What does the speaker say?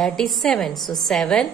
That is 7. So 7.